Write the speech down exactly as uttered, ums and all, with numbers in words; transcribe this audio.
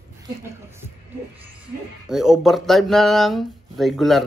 May overtime na lang, regular.